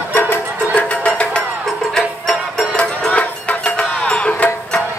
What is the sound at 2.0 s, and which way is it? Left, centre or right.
Music, centre.